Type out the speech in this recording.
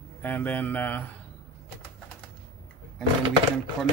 And then we can connect.